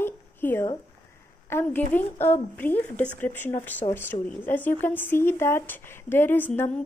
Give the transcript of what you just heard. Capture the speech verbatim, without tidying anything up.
Here I am giving a brief description of short stories. As you can see that there is number.